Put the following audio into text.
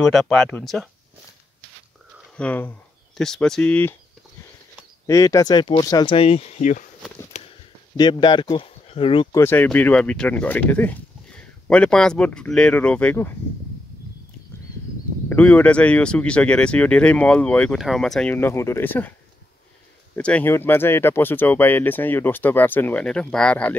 वटा पात हुन्छ। त्यसपछि यता चाहिँ पोहोर साल चाहिँ यो देवदारको रुखको चाहिँ बिरुवा वितरण गरेको थिएँ। मैले 5 बोट लिएर रोपेको, दुईवटा चाहिँ यो सुकिसकेको रहेछ। यो धेरै मल भएको ठाउँमा चाहिँ यो नहुँदो रहेछ। यो चाहिँ हिउँदमा चाहिँ यता पशु चौपायाले चाहिँ यो ध्वस्त पार्छन् भनेर भार हाले।